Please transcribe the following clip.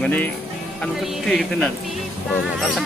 Ini anu gede gitu nan. Oh,